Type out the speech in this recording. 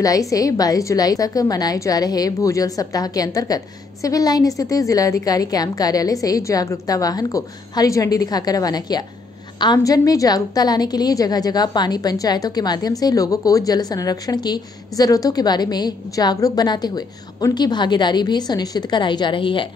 जुलाई से 22 जुलाई तक मनाए जा रहे भूजल सप्ताह के अंतर्गत सिविल लाइन स्थित जिलाधिकारी कैंप कार्यालय से जागरूकता वाहन को हरी झंडी दिखाकर रवाना किया। आमजन में जागरूकता लाने के लिए जगह जगह पानी पंचायतों के माध्यम से लोगों को जल संरक्षण की जरूरतों के बारे में जागरूक बनाते हुए उनकी भागीदारी भी सुनिश्चित कराई जा रही है।